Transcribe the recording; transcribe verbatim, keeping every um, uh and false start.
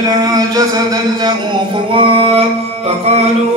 جسدا له خوار فقالوا.